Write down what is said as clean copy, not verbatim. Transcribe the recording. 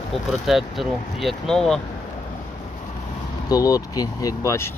По протектору як нова. Колодки, як бачите.